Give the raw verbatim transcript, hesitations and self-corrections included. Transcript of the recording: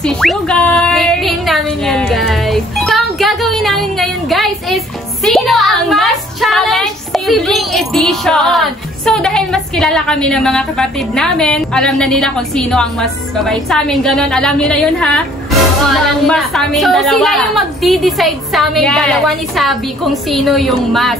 Si Sugar! Nickname namin yun, guys. So, ang gagawin namin ngayon, guys, is sino ang mas challenge sibling edition? So, dahil mas kilala kami ng mga kapatid namin, alam na nila kung sino ang mas mabait sa amin, ganon. Alam niyo na yun, ha? Sino ang mas sa amin dalawa. so, Sila yung magdi-decide sa amin, Yes. dalawa ni Sabi, kung sino yung mas.